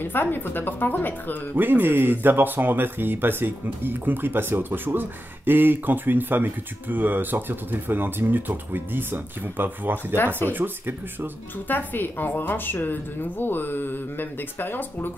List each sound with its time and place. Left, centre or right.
0.0 s a woman's voice: left
1.6 s speech: right
10.1 s a woman's voice: left
10.5 s speech: right
11.5 s a woman's voice: left